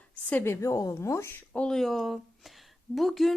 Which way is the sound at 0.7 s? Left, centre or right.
Left.